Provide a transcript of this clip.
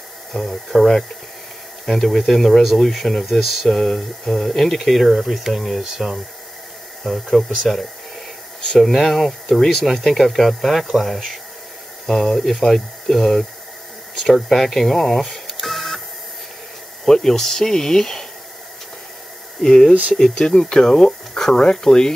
correct. And within the resolution of this indicator, everything is copacetic. So now, the reason I think I've got backlash, if I start backing off, what you'll see is it didn't go correctly.